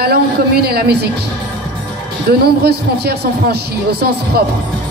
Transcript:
La langue commune est la musique. De nombreuses frontières sont franchies, au sens propre.